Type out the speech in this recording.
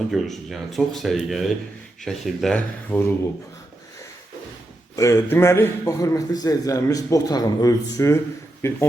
Görürsünüz, yəni çox səliqəli şəkildə vurulub. Deməli, bax, hörmətli izləyicilərimiz, bu otağın ölçüsü bir.